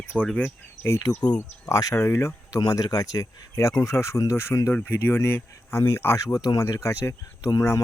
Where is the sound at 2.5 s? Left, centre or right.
Left.